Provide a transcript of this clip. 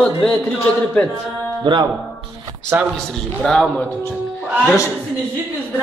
2, 3, 4, 5. Браво. Сам ги срежи. Браво, моето момче. Дръж. Айде да си не жив и здрав.